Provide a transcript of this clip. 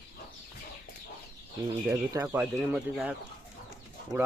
বেবিটা কয়দিনের মধ্যে যাক।